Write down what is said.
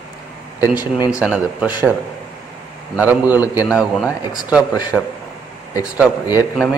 Tension means என்னது? Pressure. நரம்புகளுக்கு என்ன ஆகும்னா extra pressure, extra ஏற்கனவே.